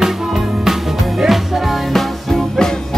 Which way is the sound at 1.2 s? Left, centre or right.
Centre.